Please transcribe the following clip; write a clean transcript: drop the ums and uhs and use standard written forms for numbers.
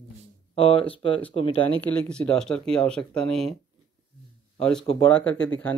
और इस पर इसको मिटाने के लिए किसी डस्टर की आवश्यकता नहीं है। और इसको बड़ा करके दिखाने।